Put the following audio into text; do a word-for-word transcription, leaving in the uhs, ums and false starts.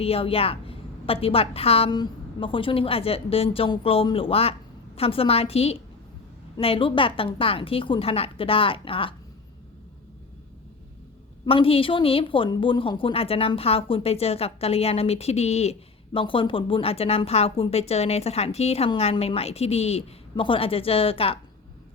ดียวอยากปฏิบัติธรรม บางคนช่วงนี้คุณอาจจะเดินจงกรมหรือว่าทำสมาธิ ในรูปแบบต่างๆ ที่คุณถนัดก็ได้นะคะ บางทีช่วงนี้ผลบุญของคุณอาจจะนำพาคุณไปเจอกับกัลยาณมิตรที่ดี บางคนผลบุญอาจจะนำพาคุณไปเจอในสถานที่ทำงานใหม่ ๆ ที่ดี บางคนอาจจะเจอกับ